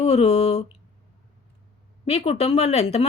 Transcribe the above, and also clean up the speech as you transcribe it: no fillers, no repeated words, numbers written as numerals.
ఊరు? మీ కుటుంబంలో ఎంతమంది?